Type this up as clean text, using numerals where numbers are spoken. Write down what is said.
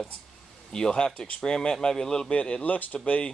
You'll have to experiment maybe a little bit. It looks to be